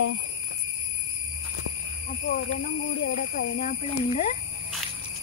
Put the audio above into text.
അപ്പോൾ ഒരെണ്ണം കൂടി അവിടെ പൈനാപ്പിൾ ഉണ്ട്.